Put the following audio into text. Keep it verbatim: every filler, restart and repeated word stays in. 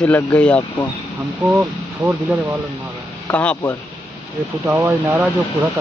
लग गई आपको? हमको फोर व्हीलर वाला मारा है। कहाँ पर? ये फुटावा इनारा जो पूरा।